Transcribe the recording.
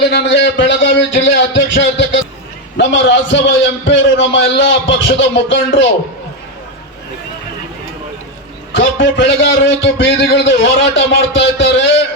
ನನಗೆ ಬೆಳಗಾವಿ ಜಿಲ್ಲೆ ಅಧ್ಯಕ್ಷ ಇರ್ತಕ್ಕಂಥ ನಮ್ಮ ರಾಜ್ಯಸಭಾ ಎಂಪಿಯರು, ನಮ್ಮ ಎಲ್ಲ ಪಕ್ಷದ ಮುಖಂಡರು ಕಬ್ಬು ಬೆಳೆಗಾರರು ಬೀದಿಗಿಳಿದು ಹೋರಾಟ ಮಾಡ್ತಾ ಇದ್ದಾರೆ.